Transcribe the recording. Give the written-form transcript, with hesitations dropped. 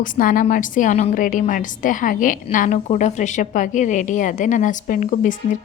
ಸ್ನಾನ ಮಾಡಿಸಿ ಅವನಂಗೆ ರೆಡಿ ಮಾಡಿಸ್ದೆ. ಹಾಗೆ ನಾನು ಕೂಡ ಫ್ರೆಶ್ ಅಪ್ ಆಗಿ ರೆಡಿ ಆದೆ. ನನ್ನ ಹಸ್ಬೆಂಡ್ಗೂ ಬಿಸಿನೀರು.